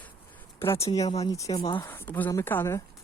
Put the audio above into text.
Pracy nie ma, nic nie ma, bo zamykane.